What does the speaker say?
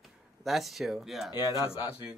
That's chill. Yeah. Yeah, that's actually.